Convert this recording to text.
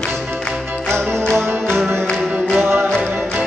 And wondering why.